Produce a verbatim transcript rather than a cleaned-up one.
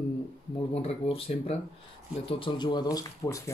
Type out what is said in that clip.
Molt bon record sempre de tots els jugadors, pues, que.